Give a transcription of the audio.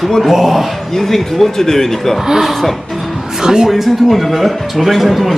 두 번째 와. 인생 두 번째 대회니까 83. 오, 인생 두 번째네. 저도 인생 두 번째.